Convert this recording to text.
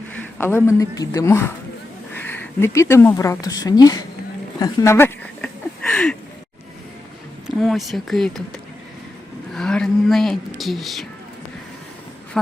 Але ми не підемо. Не підемо в ратушу, ні? Наверх. Ось який тут гарненький.